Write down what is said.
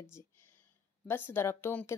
دي. بس ضربتهم كده.